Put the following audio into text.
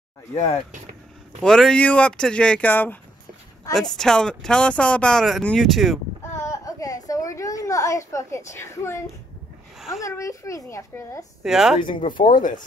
Not yet. What are you up to, Jacob? Let's tell us all about it on YouTube. Okay, so we're doing the ice bucket challenge. I'm going to be freezing after this. Yeah? You're freezing before this.